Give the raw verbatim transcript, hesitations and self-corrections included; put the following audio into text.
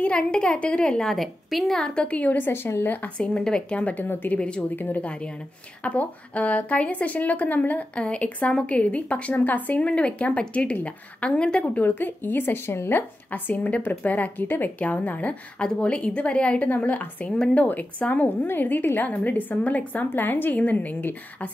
ഈ രണ്ട് കാറ്റഗറി അല്ലാതെ പിന്നെ ആർക്കൊക്കെ ഈ ഒരു സെഷനിൽ അസൈൻമെൻറ്റ് വെക്കാൻ പറ്റുന്ന ഒത്തിരി പേര് ചോദിക്കുന്ന ഒരു കാര്യമാണ്. അപ്പോൾ കഴിഞ്ഞ സെഷനിലൊക്കെ നമ്മൾ എക്സാമൊക്കെ എഴുതി, പക്ഷെ നമുക്ക് അസൈൻമെൻറ്റ് വെക്കാൻ പറ്റിയിട്ടില്ല. അങ്ങനത്തെ കുട്ടികൾക്ക് ഈ സെഷനിൽ അസൈൻമെൻറ്റ് പ്രിപ്പയർ ആക്കിയിട്ട് വെക്കാവുന്നതാണ്. അതുപോലെ ഇതുവരെയായിട്ട് നമ്മൾ അസൈൻമെൻറ്റോ എക്സാമോ ഒന്നും എഴുതിയിട്ടില്ല, നമ്മൾ ഡിസംബറിൽ എക്സാം പ്ലാൻ ചെയ്യുന്നുണ്ടെങ്കിൽ.